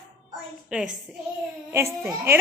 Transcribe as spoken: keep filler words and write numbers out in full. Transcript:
এসছে এসছে।